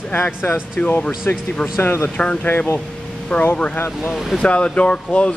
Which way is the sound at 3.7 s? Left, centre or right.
Left.